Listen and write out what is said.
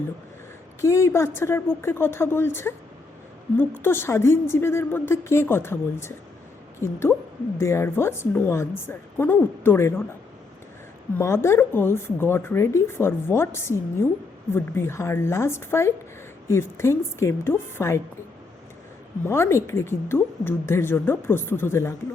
কে এই বাচ্চাটার পক্ষে কথা বলছে? মুক্ত স্বাধীন জীবেদের মধ্যে কে কথা বলছে? কিন্তু there was no answer, কোনো উত্তর এলো না। Mother Wolf got ready for what she knew would be her last fight if things came to fighting. মা নেকড়ে কিন্তু যুদ্ধের জন্য প্রস্তুত হতে লাগলো।